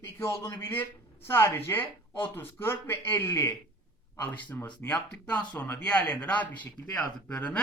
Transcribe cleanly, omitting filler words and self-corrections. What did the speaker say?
2 olduğunu bilir. Sadece 30, 40 ve 50 alıştırmasını yaptıktan sonra diğerlerini rahat bir şekilde yazdıklarını.